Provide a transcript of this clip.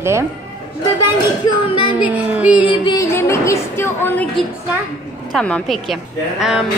Ve ben geçiyorum, ben bir yemek istiyor, onu gitsem. Tamam, peki.